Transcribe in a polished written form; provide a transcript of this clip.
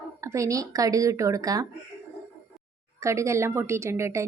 അപ്പോൾ ഇനി കടുക് ഇട്ട് കൊടുക്കാം. കടുകെല്ലാം പൊട്ടിയിട്ടുണ്ട് കേട്ടോ.